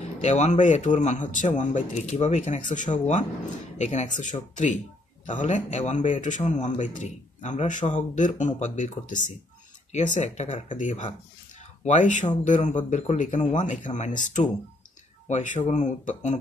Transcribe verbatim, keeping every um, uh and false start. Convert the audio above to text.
A one by A two এর মান হচ্ছে one by three. কীভাবে? এখানে এক্সের সহগ ওয়ান, এখানে এক্সের সহগ থ্রি, তাহলে A one by A two সমান one by three. আমরা সহগদের অনুপাত বের করতেছি, ঠিক আছে, একটা একটা দিয়ে ভাগ। ওয়াই সহগদের অনুপাত বের করলে এখানে ওয়ান, এখানে minus two, Y সহগ অনুপাত।